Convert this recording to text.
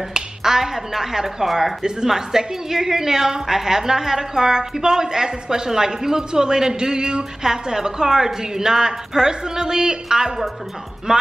I have not had a car. This is my second year here now. I have not had a car. People always ask this question, like, if you move to Atlanta, do you have to have a car? Do you not? Personally, I work from home. My